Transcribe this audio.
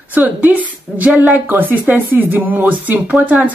So this gel-like consistency is the most important.